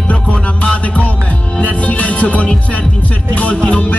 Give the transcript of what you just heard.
Con ambate come nel silenzio con incerti, in certi volti non.